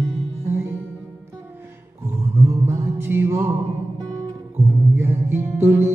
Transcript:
ない。この街を今夜一人。